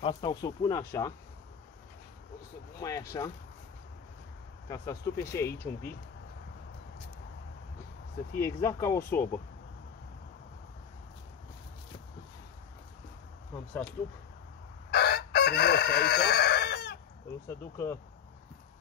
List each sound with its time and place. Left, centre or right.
0.0 s speech: centre
2.8 s speech: centre
4.6 s speech: centre
8.4 s speech: centre
14.9 s crowing: left
17.5 s speech: centre